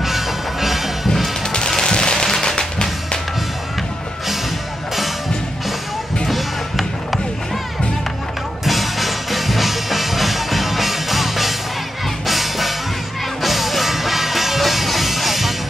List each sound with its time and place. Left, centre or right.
0.0 s music: centre
1.0 s music: centre
1.8 s music: left
6.2 s music: centre
8.6 s music: centre